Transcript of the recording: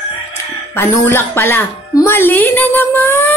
Panulak pala. Mali na naman!